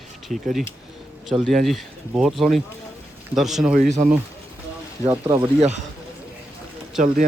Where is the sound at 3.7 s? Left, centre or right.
Right.